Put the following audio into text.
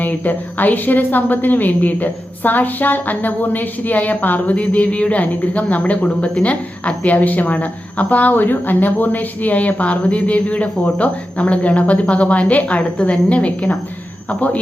ഐശ്വര്യ സമ്പത്തിന് വേണ്ടിയിട്ട് സാക്ഷാൽ അന്നപൂർണേശ്വരിയായ പാർവതി ദേവിയുടെ അനുഗ്രഹം നമ്മുടെ കുടുംബത്തിന് അത്യാവശ്യമാണ്. അപ്പോൾ ആ ഒരു അന്നപൂർണേശ്വരിയായ പാർവതി ദേവിയുടെ ഫോട്ടോ നമ്മൾ ഗണപതി ഭഗവാന്റെ അടുത്ത് തന്നെ വെക്കണം. അപ്പോൾ